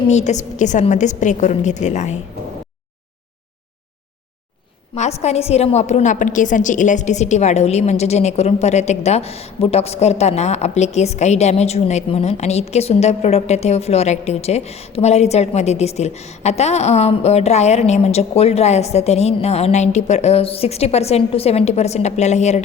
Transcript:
मी इथे केसांमध्ये स्प्रे करून घेतलेला आहे. मास्क आणि सिरम वापरून आपण केसांची इलॅस्टिसिटी वाढवली, म्हणजे जेणेकरून परत एकदा बुटॉक्स करताना आपले केस काही डॅमेज होऊ नयेत म्हणून. आणि इतके सुंदर प्रोडक्ट आहेत हे फ्लोअर ॲक्टिव्हचे, तुम्हाला रिझल्टमध्ये दिसतील. आता ड्रायरने, म्हणजे कोल्ड ड्राय असतं, त्यांनी 60% to 70% आपल्याला हेअर.